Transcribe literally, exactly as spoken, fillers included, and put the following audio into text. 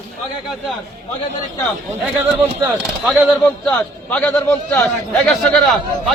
পাক এক হাজার, পাক হাজার একটা, এক হাজার পঞ্চাশ, পাক হাজার পঞ্চাশ, পাক হাজার পঞ্চাশ, এগারোশো টাকা।